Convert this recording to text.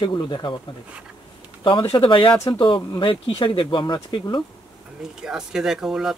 সেগুলো দেখাবো আপনাদের। তো আমাদের সাথে ভাইয়া আছেন, তো ভাইয়া কি শাড়ি দেখবো আমরা আজকে এগুলো? আমি আজকে দেখাবো হলো।